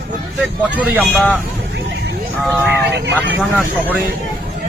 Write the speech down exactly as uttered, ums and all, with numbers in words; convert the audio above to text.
প্রত্যেক বছরই আমরা আহ, মাথাভাঙা শহরে।